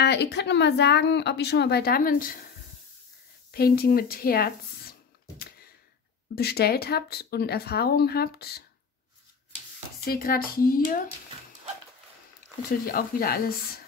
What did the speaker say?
Ihr könnt noch mal sagen, ob ihr schon mal bei Diamond Painting mit Herz bestellt habt und Erfahrungen habt. Ich sehe gerade hier natürlich auch wieder alles.